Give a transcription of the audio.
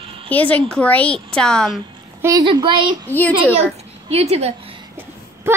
He is a great, He's a great YouTuber.